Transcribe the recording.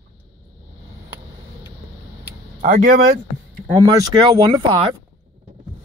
I give it, on my scale, 1 to 5.